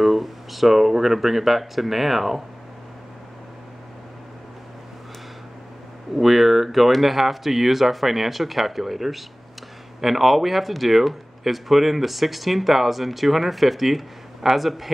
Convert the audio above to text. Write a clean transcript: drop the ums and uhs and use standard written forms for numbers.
So we're going to bring it back to now. We're going to have to use our financial calculators, and all we have to do is put in the 16,250 as a